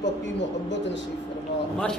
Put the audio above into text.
پکی محبت نصیب فرما۔